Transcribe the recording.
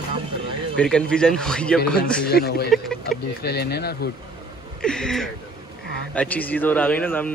फिर कंफ्यूजन हो गई, अब फिर कंफ्यूजन हो गई, अब दूसरे लेने हैं ना सूट। अच्छी चीज़ और आ गई ना सामने।